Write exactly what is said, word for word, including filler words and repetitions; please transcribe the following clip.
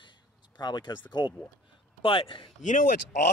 It's probably because the Cold War. But you know what's awesome?